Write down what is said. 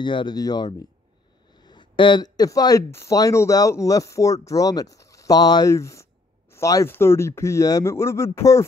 Out of the Army. And if I had finaled out and left Fort Drum at 5:30 p.m., it would have been perfect.